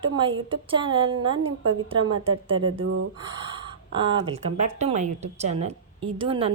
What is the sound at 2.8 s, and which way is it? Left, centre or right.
Speech, right.